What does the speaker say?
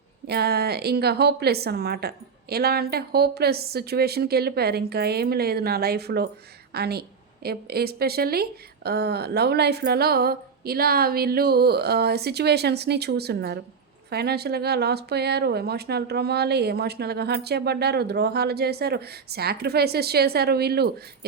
ఇంకా హోప్లెస్ అనమాట. ఎలా అంటే హోప్లెస్ సిచ్యువేషన్కి వెళ్ళిపోయారు, ఇంకా ఏమి లేదు నా లైఫ్లో అని. ఎస్పెషల్లీ లవ్ లైఫ్లలో ఇలా వీళ్ళు సిచ్యువేషన్స్ని చూసున్నారు. ఫైనాన్షియల్గా లాస్ పోయారు, ఎమోషనల్ ట్రామాలు, ఎమోషనల్గా హర్ట్ చేయబడ్డారు, ద్రోహాలు చేశారు, సాక్రిఫైసెస్ చేశారు వీళ్ళు.